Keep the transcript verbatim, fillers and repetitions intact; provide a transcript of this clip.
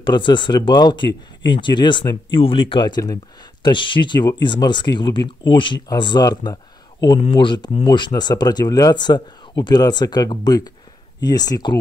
Процесс рыбалки интересным и увлекательным. Тащить его из морских глубин очень азартно. Он может мощно сопротивляться, упираться как бык, если крупный.